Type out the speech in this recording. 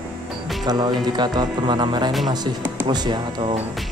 Kalau indikator berwarna merah ini masih close ya, atau